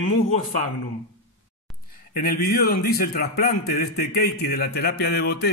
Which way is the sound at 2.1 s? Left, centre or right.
Left.